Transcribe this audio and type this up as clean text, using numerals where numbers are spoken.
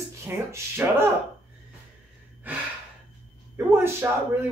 Can't shut up. It was shot really